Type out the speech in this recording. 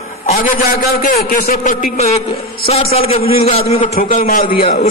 आगे जाकर के केशव पट्टी पर एक 60 साल के बुजुर्ग आदमी को ठोकर मार दिया।